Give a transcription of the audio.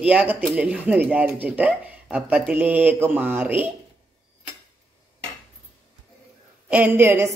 ശരിയാകത്തില്ലല്ലോ എന്ന് വിചാരിച്ചിട്ട് അപ്പത്തിലേക്ക് മാറി. എന്റെ ഒരു